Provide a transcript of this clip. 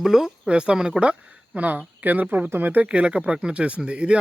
డబ్బులు వేస్తామని కూడా మన కేంద్ర ప్రభుత్వం అయితే కీలక ప్రకటన చేసింది. ఇది.